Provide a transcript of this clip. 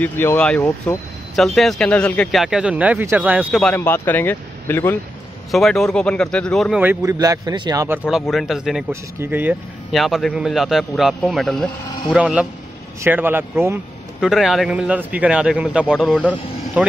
जीत लिया होगा, I hope so. चलते हैं इसके अंदर चल के क्या क्या जो नए फीचर्स आए हैं उसके बारे में बात करेंगे बिल्कुल। सो भाई डोर को ओपन करते हैं तो डोर में वही पूरी ब्लैक फिनिश, यहाँ पर थोड़ा वुडन टच देने की कोशिश की गई है। यहाँ पर देखने को मिल जाता है पूरा आपको मेटल में पूरा मतलब शेड वाला क्रोम। ट्विटर यहाँ देखने को मिलता है, स्पीकर यहाँ देखने को मिलता है, बॉटल होल्डर थोड़ी।